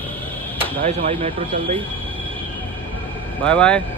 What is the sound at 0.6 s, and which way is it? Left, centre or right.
Speech, right.